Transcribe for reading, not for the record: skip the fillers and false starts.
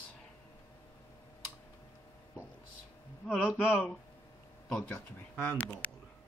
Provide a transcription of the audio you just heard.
Balls. I don't know. Don't judge me. Handball.